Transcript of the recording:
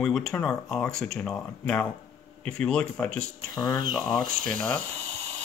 We would turn our oxygen on. Now, if you look, if I just turn the oxygen up,